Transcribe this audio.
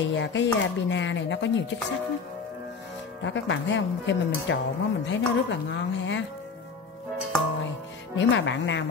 Thì cái bina này nó có nhiều chất sắt đó. Đó các bạn thấy không, khi mà mình trộn á mình thấy nó rất là ngon ha. Rồi nếu mà bạn nào.